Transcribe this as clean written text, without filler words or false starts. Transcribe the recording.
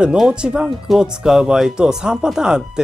農地バンクを使う場合と3パターンあって。